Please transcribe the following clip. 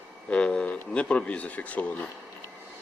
Непробій зафіксовано.